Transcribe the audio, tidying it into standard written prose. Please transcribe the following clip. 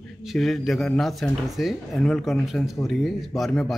Shri Jagannath centre से annual conference हो रही है। इस बारे में।